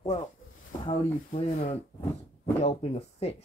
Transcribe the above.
Well, how do you plan on scalping a fish?